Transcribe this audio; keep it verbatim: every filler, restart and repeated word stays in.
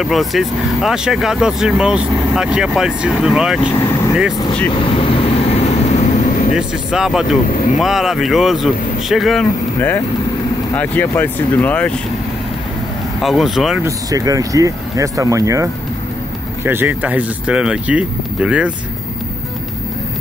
Para vocês a chegada dos nossos irmãos aqui em Aparecida do Norte neste neste sábado maravilhoso, chegando, né? Aqui em Aparecida do Norte, alguns ônibus chegando aqui nesta manhã, que a gente tá registrando aqui, beleza?